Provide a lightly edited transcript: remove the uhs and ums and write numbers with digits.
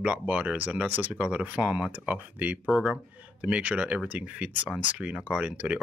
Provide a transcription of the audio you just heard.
Black borders, and that's just because of the format of the program, to make sure that everything fits on screen according to the